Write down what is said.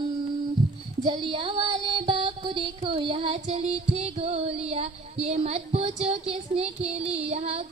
जलियांवाले बाग को देखो, यहाँ चली थी गोलियाँ, ये मत पूछो किसने खेली यहाँ।